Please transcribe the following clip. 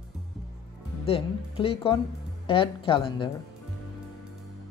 Then click on Add Calendar.